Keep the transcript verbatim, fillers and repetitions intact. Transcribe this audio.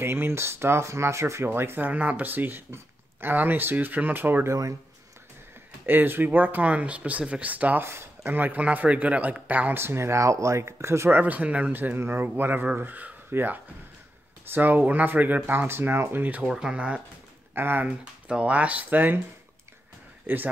Gaming stuff. I'm not sure if you'll like that or not, but see, at Omni Studios, pretty much what we're doing is we work on specific stuff, and like we're not very good at like balancing it out, like because we're everything, everything or whatever, yeah. So we're not very good at balancing out. We need to work on that. And then the last thing is that.